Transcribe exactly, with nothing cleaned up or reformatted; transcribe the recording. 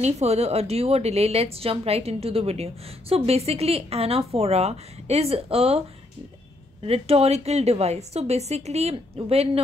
Any further ado or delay, let's jump right into the video. So basically, anaphora is a rhetorical device. So basically, when